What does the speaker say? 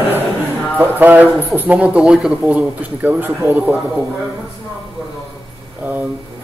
Това е основната логика да ползваме оптични кабели, защото могат да ходят на по-големи.